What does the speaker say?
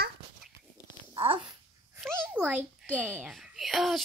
A thing right there. Yeah.